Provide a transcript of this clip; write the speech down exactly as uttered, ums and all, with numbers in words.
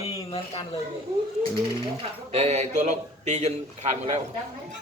นี่เหมือนกันเลย อืม แต่ตัวล็อกตีจนขาดหมดแล้ว